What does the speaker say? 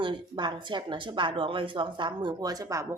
บางแชทนะ ชบาดองไว้ 2-3 มื้อ เพราะว่าชบาบ่